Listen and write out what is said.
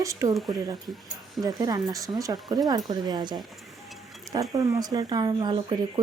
Store করে রাখি, যাতে রান্নার সময় চট করে বার করে দেওয়া যায়। তারপর মশলাটা ভালো করে।